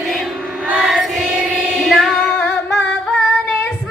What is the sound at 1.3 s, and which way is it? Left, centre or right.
Child singing, right.